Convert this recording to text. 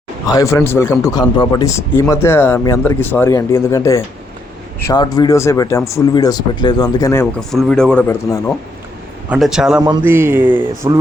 Hi friends, welcome to Khan Properties. ఈ మధ్య మీ అందరికీ సారీ అండి, ఎందుకంటే షార్ట్ వీడియోసే పెట్టాం, ఫుల్ వీడియోస్ పెట్టలేదు. అందుకనే ఒక ఫుల్ వీడియో కూడా పెడుతున్నాను. అంటే చాలామంది ఫుల్.